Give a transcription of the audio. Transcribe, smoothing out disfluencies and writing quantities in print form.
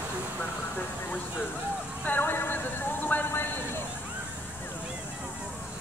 Fat oysters. Fat oysters, it's all the way to the end.